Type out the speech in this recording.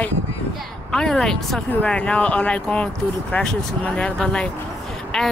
I know like some people right now are like going through depression, something like that, but like